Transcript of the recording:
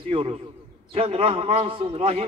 İstiyoruz. Sen Rahmansın, Rahim.